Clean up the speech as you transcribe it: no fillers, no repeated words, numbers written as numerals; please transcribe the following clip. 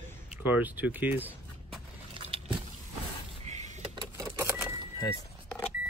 Cars, two keys. Has.